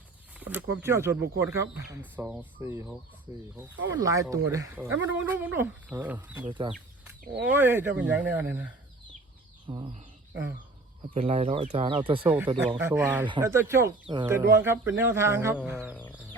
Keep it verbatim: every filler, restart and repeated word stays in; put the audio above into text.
มันเป็นความเชื่อส่วนบุคคลครับ สองสี่หกสี่หก เพราะมันหลายตัวเลยไอ้มันดูดูมันดู เออเออเดี๋ยวอาจารย์ โอ้ยจะเป็นอย่างแนวเนี่ยนะ อ่า เออ ไม่เป็นไรแล้วอาจารย์เอาแต่โชคแต่ดวงสว่าแล้ว แล้วจะโชคแต่ดวงครับเป็นแนวทางครับ เออ